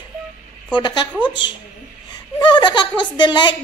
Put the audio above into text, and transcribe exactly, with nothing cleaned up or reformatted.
For the cockroach? No, the cockroach, they like.